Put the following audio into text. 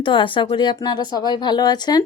তো আশা করি আপনারা সবাই ভালো আছেন।